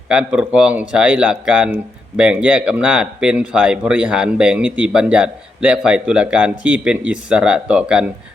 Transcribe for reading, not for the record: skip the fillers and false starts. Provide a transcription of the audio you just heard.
การปกครองใช้หลักการแบ่งแยกอำนาจเป็นฝ่ายบริหารแบ่งนิติบัญญัติ และฝ่ายตุลาการที่เป็นอิสระต่อกัน